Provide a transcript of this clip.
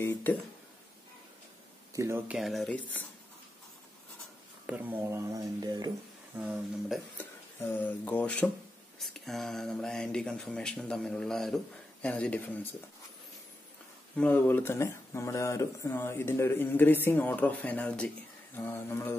8 kilo calories per മോളാണ് അതിന്റെ ഒരു നമ്മുടെ ഗോഷും നമ്മുടെ ആൻറ്റി കൺഫർമേഷനും തമ്മിലുള്ള ഒരു എനർജി ഡിഫറൻസ്. നമ്മളതുപോലെ തന്നെ നമ്മുടെ ആ ഒരു ഇതിന്റെ ഒരു increasing order of energy നമ്മൾ.